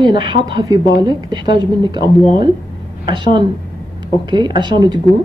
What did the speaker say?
حاطها في بالك، تحتاج منك أموال عشان، okay، عشان تقوم.